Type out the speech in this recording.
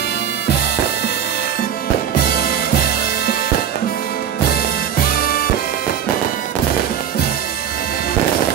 (no speech)